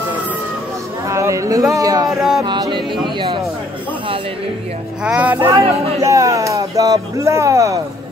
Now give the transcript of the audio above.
Hallelujah. The blood of Hallelujah. Jesus. Hallelujah. Hallelujah. The blood.